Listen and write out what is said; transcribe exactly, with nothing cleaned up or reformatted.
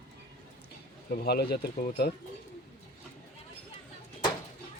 তো ভালো জাতের কবুতর।